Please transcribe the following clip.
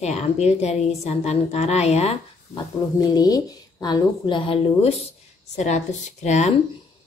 Saya ambil dari santan kara ya, 40 ml, lalu gula halus 100 gram.